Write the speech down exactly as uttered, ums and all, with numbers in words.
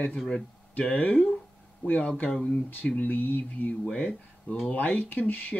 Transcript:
Further ado, we are going to leave you with like and share.